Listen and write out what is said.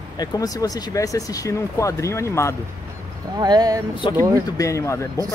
É como se você estivesse assistindo um quadrinho animado. Então é muito doido. Só que muito bem animado, é bom.